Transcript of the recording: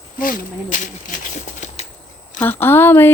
Mo na mahinog na isa. Ah, may.